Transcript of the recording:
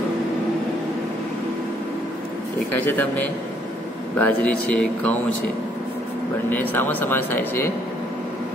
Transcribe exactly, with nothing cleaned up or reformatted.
દેખાય છે તમને? બાજરી છે, ઘઉં છે, બંને શામાં સમાવેશ થાય છે?